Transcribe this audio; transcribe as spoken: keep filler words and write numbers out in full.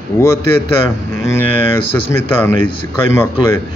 Вот это э, со сметаной, каймаклы.